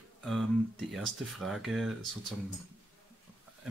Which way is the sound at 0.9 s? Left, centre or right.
Centre.